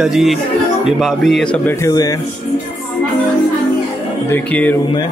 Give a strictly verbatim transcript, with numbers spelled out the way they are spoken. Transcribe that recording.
जी, ये भाभी, ये सब बैठे हुए हैं। देखिए रूम है।